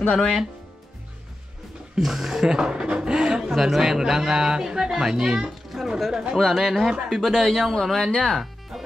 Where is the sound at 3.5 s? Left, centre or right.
Centre.